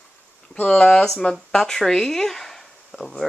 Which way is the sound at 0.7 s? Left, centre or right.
Centre.